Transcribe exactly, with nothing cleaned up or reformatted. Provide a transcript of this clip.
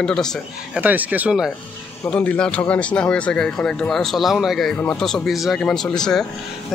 আছে, এটা স্ক্ৰেচো নাই, নতুন ডিলাৰ থকা নিচিনা হৈ আছে গাড়ীখন একদম। আৰু চলাও নাই গাড়ীখন, মাত্ৰ চৌবিছ হাজাৰ কিমান চলিছে।